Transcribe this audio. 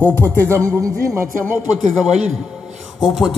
Hupoteza mndru mdzima, tsi hama upoteza wayili. Hupoteza.